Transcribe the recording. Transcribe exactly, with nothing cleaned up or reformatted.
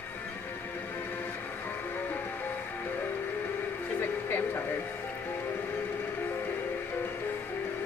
She's like, okay, I'm tired.